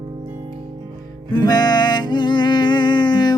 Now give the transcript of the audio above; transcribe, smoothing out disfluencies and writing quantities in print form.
แม้